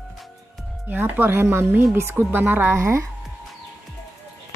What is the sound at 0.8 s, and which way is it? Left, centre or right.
Speech, right.